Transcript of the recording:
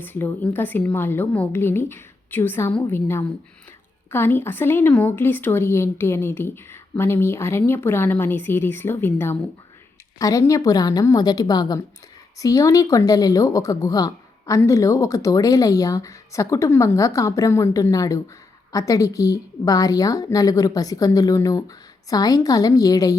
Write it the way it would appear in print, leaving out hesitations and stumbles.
ఇంకా సినిమాల్లో మోగ్లీని చూసాము, విన్నాము. కానీ అసలైన మోగ్లీ స్టోరీ ఏంటి అనేది మనం ఈ అరణ్య పురాణం అనే సిరీస్లో విందాము. అరణ్య పురాణం మొదటి భాగం. సియోని కొండలలో ఒక గుహ. అందులో ఒక తోడేలయ్య సకుటుంబంగా కాపురం ఉంటున్నాడు. అతడికి భార్య, నలుగురు పసికందులును. సాయంకాలం 7.